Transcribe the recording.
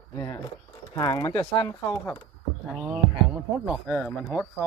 เนี่ยฮะ หางมันจะสั้นเข้าครับ อ๋อ หางมันหดเนาะ เออ มันหดเข้า